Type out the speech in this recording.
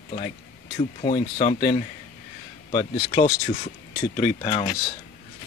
Like 2 point something, but it's close to 3 pounds.